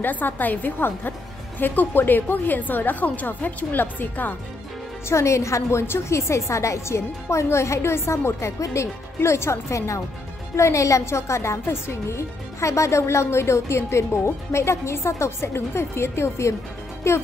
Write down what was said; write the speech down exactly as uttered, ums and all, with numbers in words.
Đã ra tay với hoàng thất, thế cục của đế quốc hiện giờ đã không cho phép trung lập gì cả. Cho nên hắn muốn trước khi xảy ra đại chiến, mọi người hãy đưa ra một cái quyết định, lựa chọn phe nào. Lời này làm cho cả đám phải suy nghĩ. Hai Ba Đồng là người đầu tiên tuyên bố Mễ Đặc Nhĩ gia tộc sẽ đứng về phía Tiêu Viêm. Tiêu.